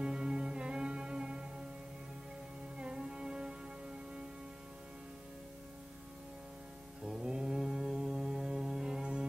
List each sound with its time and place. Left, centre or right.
0.0 s music: right
2.8 s music: right
7.1 s music: right